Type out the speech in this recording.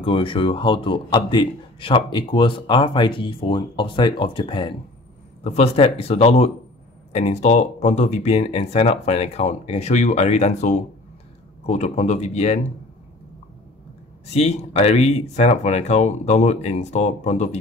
I'm going to show you how to update Sharp Aquos R5G phone outside of Japan. The first step is to download and install ProntoVPN and sign up for an account. I can show you I already done so. Go to ProntoVPN. See, I already signed up for an account, download and install ProntoVPN.